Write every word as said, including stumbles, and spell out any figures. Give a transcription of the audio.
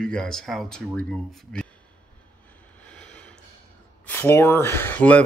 You guys how to remove the floor level.